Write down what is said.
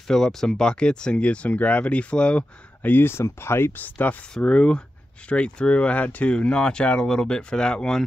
Fill up some buckets and give some gravity flow. I used some pipes stuffed through, straight through. I had to notch out a little bit for that one.